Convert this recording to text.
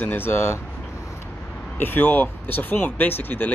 Is it's a form of basically the